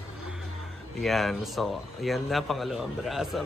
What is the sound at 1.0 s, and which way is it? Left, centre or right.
Speech, centre.